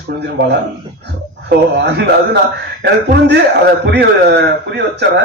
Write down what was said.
புரிஞ்சிரும் Bala. So அது நான் எனக்கு புரிஞ்சு அதை புரிய வச்சிடறேன்.